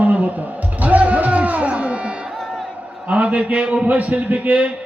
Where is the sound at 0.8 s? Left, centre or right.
Right.